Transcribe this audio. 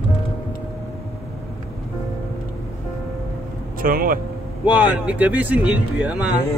请问。哇，你隔壁是你女儿吗？